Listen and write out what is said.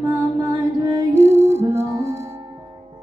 My mind where you belong.